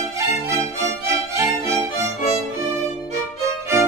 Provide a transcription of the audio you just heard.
(no speech)